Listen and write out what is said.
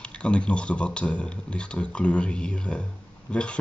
Kan ik nog de wat lichtere kleuren hier wegverven.